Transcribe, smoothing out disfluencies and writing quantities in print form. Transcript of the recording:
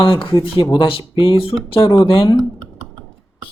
그 뒤에 보다시피 숫자로 된.